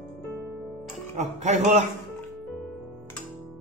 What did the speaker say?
啊，开喝了。